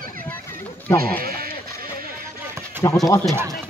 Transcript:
Choco. Choco to Austria.